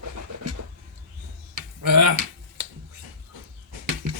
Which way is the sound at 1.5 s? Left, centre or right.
Right.